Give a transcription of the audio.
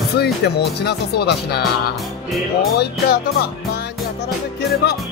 ついても落ちなさそうだしな。もう一回頭前に当たらなければ。